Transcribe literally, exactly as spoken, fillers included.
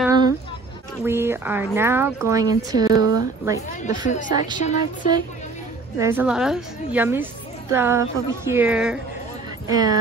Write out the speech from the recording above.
We are now going into like the fruit section, I'd say. There's a lot of yummy stuff over here, and.